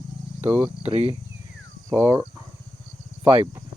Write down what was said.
2, 3, 4, 5.